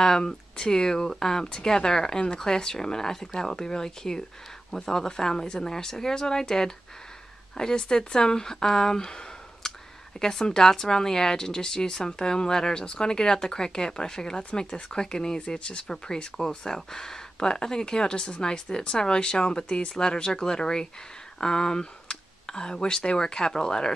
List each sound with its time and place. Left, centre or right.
0.0 s speech: centre